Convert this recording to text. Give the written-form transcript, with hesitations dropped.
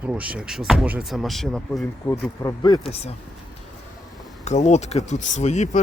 Проще, якщо зможе ця машина по VIN-коду пробитися. Колодки тут свої.